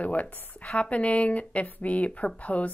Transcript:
What's happening if the proposed